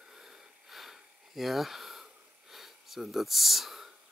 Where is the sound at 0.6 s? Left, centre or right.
Centre.